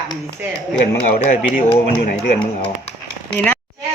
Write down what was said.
นี่แซ่บ เลื่อนมึงเอาเด้อวิดีโอมันอยู่ไหนเลื่อนมึงเอา นี่นะ